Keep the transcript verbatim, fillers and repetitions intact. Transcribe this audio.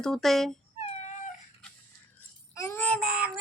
തൂത്തേ.